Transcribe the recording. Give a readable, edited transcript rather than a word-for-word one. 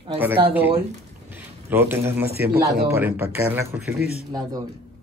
Para que luego tengas más tiempo como para empacarla, Jorge Luis. La doll.